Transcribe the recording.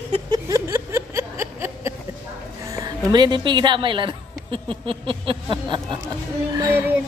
មេរៀនទី2គេថាម៉េចឡើយ? មេរៀន។